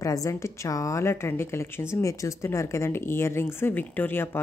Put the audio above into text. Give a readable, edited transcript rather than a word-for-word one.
Present చాలా trendy collections మీరు చూస్తున్నారు కదండి. Ear rings Victoria.